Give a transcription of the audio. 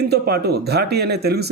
దీంతో పాటు ఘాటి అనే తెలుగు